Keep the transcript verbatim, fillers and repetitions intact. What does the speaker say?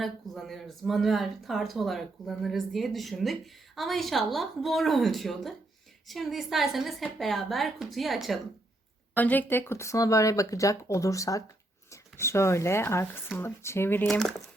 Kullanırız. Manuel bir tartı olarak kullanırız diye düşündük. Ama inşallah doğru ölçüyordur. Şimdi isterseniz hep beraber kutuyu açalım. Öncelikle kutusuna böyle bakacak olursak şöyle arkasını bir çevireyim.